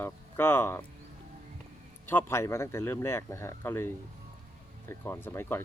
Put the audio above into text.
ก็ ชอบไผ่มาตั้งแต่เริ่มแรกนะฮะก็เลย แต่ก่อนสมัยก่อน